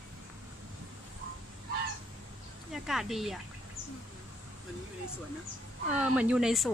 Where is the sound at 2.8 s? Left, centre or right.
Centre.